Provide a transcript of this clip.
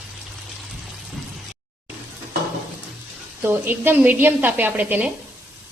તો એકદમ મીડિયમ તાપે આપણે તેને